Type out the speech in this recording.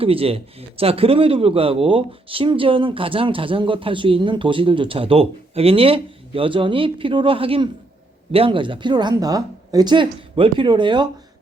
급이지. 자, 그럼에도 불구하고 심지어는 가장 자전거 탈 수 있는 도시들조차도, 알겠니? 여전히 필요로 하긴 매한가지다. 필요로 한다. 알겠지? 뭘 필요로 해요?